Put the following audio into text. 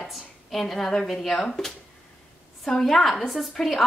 In another video. So yeah, this is pretty